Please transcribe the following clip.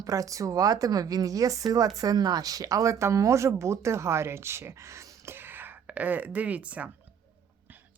Працюватиме, він є, сила це наші, але там може бути гаряче. Дивіться.